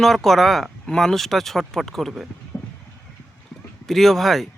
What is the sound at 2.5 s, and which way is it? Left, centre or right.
Clip-clop, left.